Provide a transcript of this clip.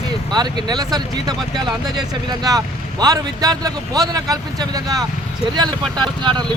వారికి నెలసరి జీతభత్యాలు అందజేసే విధంగా, వారు విద్యార్థులకు బోధన కల్పించే విధంగా చర్యలు పట్టాలి.